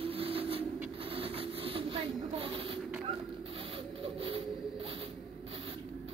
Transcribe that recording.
Oh my God.